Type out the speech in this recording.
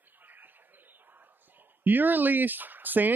You release San